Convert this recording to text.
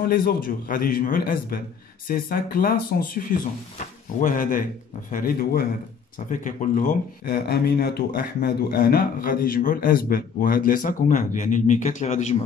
Les ordures، غادي يجمعوا الازبال. Ces sacs-là sont suffisants. هو هذا فريد، هو هذا، صافي. كيقول لهم امينة، أحمد، أنا غادي يجمعوا الازبال، وهاد les sacs هما هادو، يعني الميكات اللي غادي يجمعوا.